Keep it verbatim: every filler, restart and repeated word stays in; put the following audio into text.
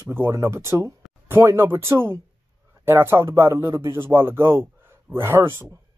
We go to number two. Point number two, and I talked about it a little bit just a while ago, rehearsal.